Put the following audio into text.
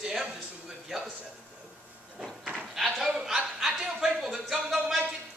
See, I'm just a little bit jealous of it though. And I tell people that some don't make it.